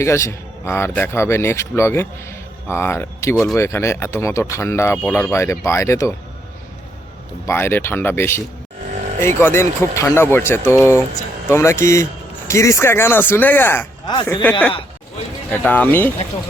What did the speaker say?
ঠিক আছে, আর দেখা হবে নেক্সট ব্লগে। আর কি বলবো, এখানে এত মতো ঠান্ডা বলার বাইরে, বাইরে তো বাইরে ঠান্ডা বেশি। এই কদিন খুব ঠান্ডা পড়ছে। তো তোমরা কি কিরিসকা গানা শুনেগা? এটা আমি।